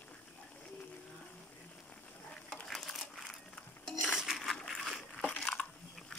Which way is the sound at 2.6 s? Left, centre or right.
Centre.